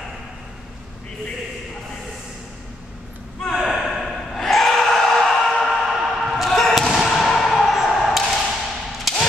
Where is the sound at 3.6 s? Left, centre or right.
Centre.